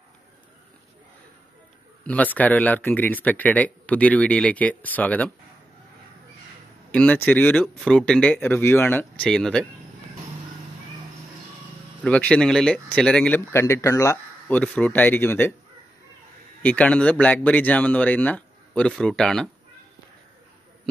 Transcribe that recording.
നമസ്കാരം എല്ലാവർക്കും ഗ്രീൻ സ്പെക്ട്രയുടെ പുതിയൊരു വീഡിയോയിലേക്ക് സ്വാഗതം. ഇന്ന് ചെറിയൊരു ഫ്രൂട്ടിന്റെ റിവ്യൂ ആണ് ചെയ്യുന്നത്. ഒരുപക്ഷെ നിങ്ങളിൽ ചിലരെങ്കിലും കണ്ടിട്ടുള്ള ഒരു ഫ്രൂട്ടായിരിക്കും ഇത്. ഈ കാണുന്നത് ബ്ലാക്ക്ബെറി ജാം എന്ന് പറയുന്ന ഒരു ഫ്രൂട്ടാണ്.